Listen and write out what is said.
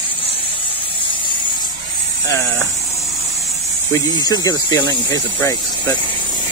Well, you should get a spare link in case it breaks, but